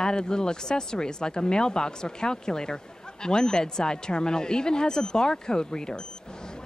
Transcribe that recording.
Added little accessories like a mailbox or calculator. One bedside terminal even has a barcode reader.